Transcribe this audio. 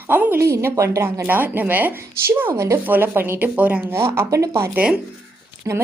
அவங்களும் என்ன பண்ணுறாங்கன்னா நம்ம சிவா வந்து ஃபாலோ பண்ணிட்டு போகிறாங்க. அப்படின்னு பார்த்து நம்ம